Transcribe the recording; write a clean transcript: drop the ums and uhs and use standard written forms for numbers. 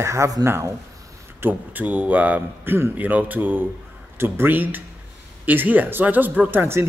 Have now to you know, to breed is here. So I just brought tanks in.